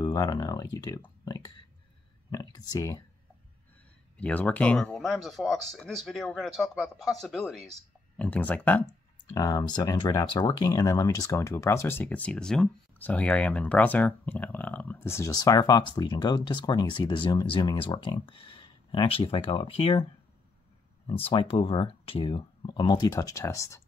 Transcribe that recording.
I don't know, like YouTube, like, you know, you can see videos working. Hello everyone, my name's Phawx. In this video, we're going to talk about the possibilities and things like that. So Android apps are working, and then let me just go into a browser so you can see the zoom. So here I am in browser, you know, this is just Firefox, Legion Go, Discord, and you can see the zooming is working. And actually, if I go up here and swipe over to a multi-touch test.